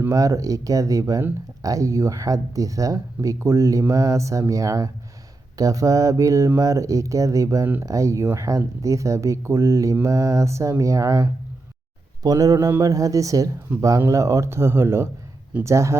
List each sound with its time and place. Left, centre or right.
0.1 s speech: right